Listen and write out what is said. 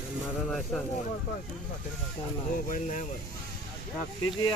मला नाही सांगायचं. मोबाईल नाही.